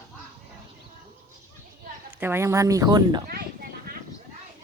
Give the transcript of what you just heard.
แต่ว่ายังบ่ทันมีคนดอก